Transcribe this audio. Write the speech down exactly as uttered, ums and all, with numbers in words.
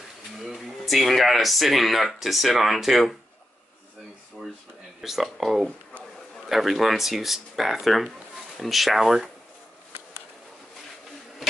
It's even got a sitting nook to sit on too. There's the old, everyone's used bathroom and shower.